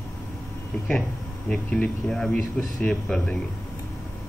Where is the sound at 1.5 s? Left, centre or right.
Centre.